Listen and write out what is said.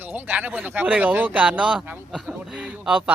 โครงการนะเพิ่นหรอกครับ บ่ได้เข้าโครงการเนาะ ครับ ผมก็รถแน่อยู่ เอา